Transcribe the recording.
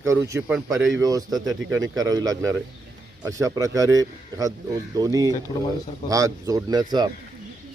करूची पण पर्यायी व्यवस्था त्या ठिकाणी करावी लागणार आहे. अशा प्रकारे हा दोन्ही भाग जोडण्याचा.